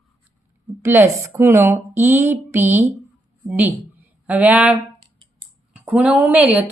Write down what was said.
Plus ખૂણો EPD. હવે આ ખૂણો ઉમેર્યો.